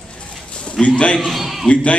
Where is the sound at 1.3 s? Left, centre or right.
Centre.